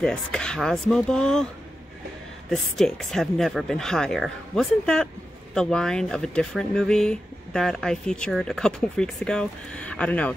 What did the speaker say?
This Cosmoball, the stakes have never been higher. Wasn't that the line of a different movie that I featured a couple of weeks ago? I don't know.